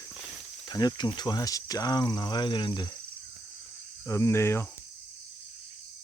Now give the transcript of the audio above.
단엽중투 하나씩 쫙 나와야 되는데 없네요.